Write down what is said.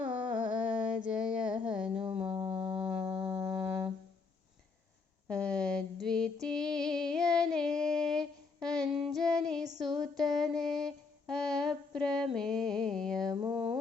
Jaya Hanuma. ಅದ್ವಿತೀಯನೇ Anjani ಸುತನೆ Aprameya.